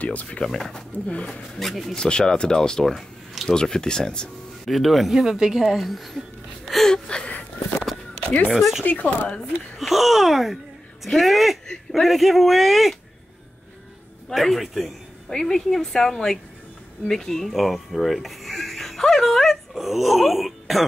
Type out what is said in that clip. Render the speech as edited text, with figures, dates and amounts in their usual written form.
Deals if you come here. So shout out to Dollar Store. Those are 50 cents. What are you doing? You have a big head. You're Swifty Claus. Hi! Today we're gonna give away everything. Why are you making him sound like Mickey? Oh, you're right. Hi guys! Hello.